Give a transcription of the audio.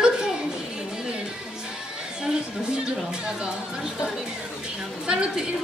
살루트 하고 싶은데 오늘 살루트 너무 힘들어. 맞아. 살루트 너무 힘들어. 살루트 1.